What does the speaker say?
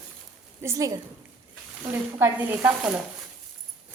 दिसली का? थोडी फुकाट दिली काकूला.